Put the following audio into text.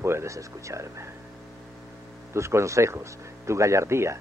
Puedes escucharme. Tus consejos, tu gallardía.